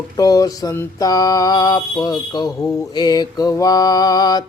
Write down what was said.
ખોટો સંતાપ કહું એક વાત.